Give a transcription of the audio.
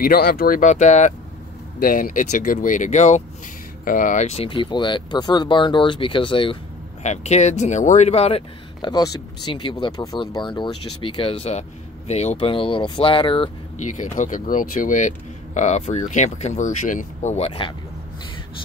You don't have to worry about that, then it's a good way to go. I've seen people that prefer the barn doors because they have kids and they're worried about it. I've also seen people that prefer the barn doors just because they open a little flatter. You could hook a grill to it for your camper conversion or what have you.